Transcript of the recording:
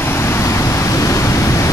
(no speech)